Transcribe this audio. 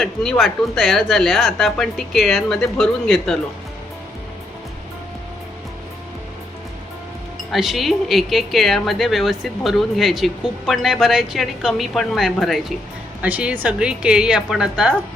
चटणी वाटून तयार झाल्या. आता आपण ती केळ्यांमध्ये भरून घेतलो. अशी एक एक केळ्यामध्ये व्यवस्थित भरून घ्यायची, खूप पण नाही भरायची आणि कमी पण नाही भरायची. अशी सगळी केळी आपण आता.